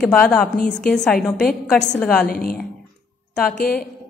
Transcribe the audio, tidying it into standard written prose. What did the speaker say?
के बाद आपने इसके साइडों पे कट्स लगा लेने हैं ताकि।